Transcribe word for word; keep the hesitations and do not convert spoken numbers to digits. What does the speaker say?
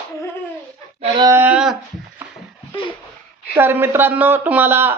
तर तर मित्रांनो, तुम्हाला.